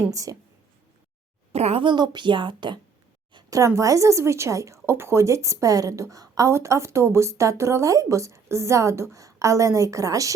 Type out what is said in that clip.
Правило п'яте. Трамвай зазвичай обходять спереду, а от автобус та тролейбус ззаду, але найкраще.